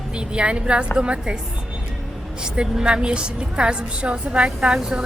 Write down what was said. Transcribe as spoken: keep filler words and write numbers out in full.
Yani biraz domates, işte bilmem yeşillik tarzı bir şey olsa belki daha güzel.